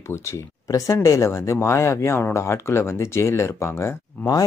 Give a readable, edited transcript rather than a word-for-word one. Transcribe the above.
போச்சு. பிரசன்ட் டேல வந்து மாயாவியும் அவனோட ஆட்களை வந்து ஜெயிலில் இருப்பாங்க. மாயா.